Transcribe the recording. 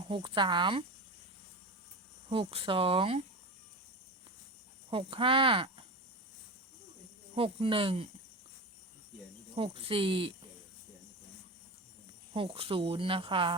63 62 65 61 64 60นะคะ